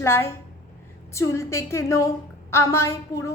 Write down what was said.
চুল থেকে নখ আমায় পুরো।